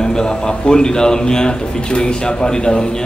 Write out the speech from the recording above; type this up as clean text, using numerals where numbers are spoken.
Embel apapun di dalamnya atau featuring siapa di dalamnya.